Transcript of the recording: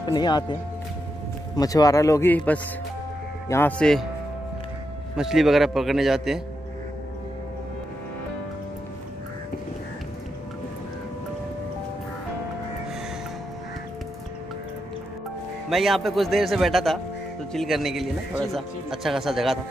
नहीं आते हैं, मछुआरा लोग ही बस यहाँ से मछली वगैरह पकड़ने जाते हैं। मैं यहाँ पे कुछ देर से बैठा था तो चिल करने के लिए ना, थोड़ा सा अच्छा खासा जगह था।